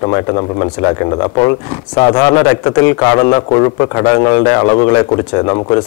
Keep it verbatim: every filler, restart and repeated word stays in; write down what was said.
ായിട്ട് നമ്മൾ മനസ്സിലാക്കേണ്ടത്. അപ്പോൾ സാധാരണ രക്തത്തിൽ കാണുന്ന കൊഴുപ്പ് ഘടകങ്ങളുടെ അളവുകളെക്കുറിച്ച് നമുക്കൊരു